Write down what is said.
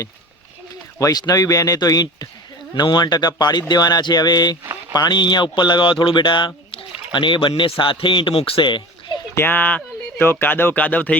વૈષ્ણવી બેને તો ઈંટ 99% પાડી જ દેવાના છે. હવે પાણી અહીંયા ઉપર લગાવો થોડું બેટા, અને એ બંને સાથે ઈંટ મૂકશે. ત્યાં તો કાદવ કાદવ થઈ.